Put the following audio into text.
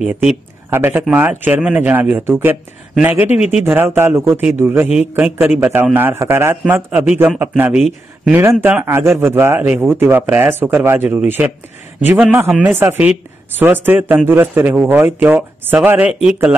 હતી. આ બેઠકમાં ચેરમેને જણાવ્યું હતું કે નેગેટિવિટી ધરાવતા લોકોથી દૂર રહી કંઈક કરી બતાવનાર હકારાત્મક અભિગમ અપનાવી નિરંતર આગળ વધવા રહેવું તેવા પ્રયાસો કરવા જરૂરી છે. જીવનમાં હંમેશા ફિટ, સ્વસ્થ, તંદુરસ્ત રહેવું હોય તો સવારે 1 કલાક.